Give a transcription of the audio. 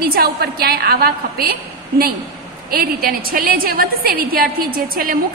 એકબીજા ઉપર ક્યાંય આવા ખપે નહીં એ રીતે. અને છેલ્લે જે વધશે વિદ્યાર્થી, જે છેલ્લે મૂકશે.